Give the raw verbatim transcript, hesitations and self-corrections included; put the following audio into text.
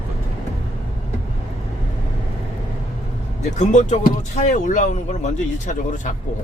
이제 근본적으로 차에 올라오는 거를 먼저 일 차적으로 잡고.